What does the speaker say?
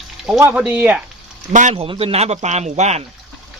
เพราะว่าพอดีอ่ะบ้านผมมันเป็นน้ำประปาหมู่บ้าน